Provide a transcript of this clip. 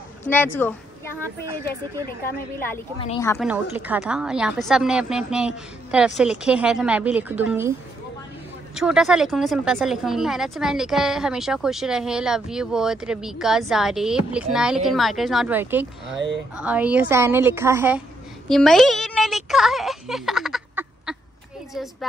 Let's go. यहाँ पे जैसे कि लिखा में भी लाली के मैंने यहाँ पे नोट लिखा था और यहाँ पे सब ने अपने अपने तरफ से लिखे हैं, तो मैं भी लिख दूँगी, छोटा सा लिखूंगी, सिंपल सा लिखूंगी। मेहनत से मैंने लिखा है, हमेशा खुश रहे, love you both, Rabika Zarib लिखना है, लेकिन marker is not working. और ये हुसैन ने लिखा है, ये महीर ने लिखा है।